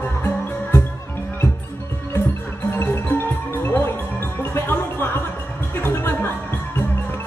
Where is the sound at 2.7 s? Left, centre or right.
Left.